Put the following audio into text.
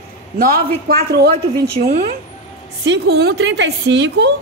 94821 5135.